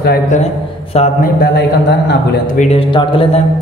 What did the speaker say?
Subscribe करें, साथ में बेल आइकन दबाना ना भूलें। तो वीडियो स्टार्ट कर लेते हैं।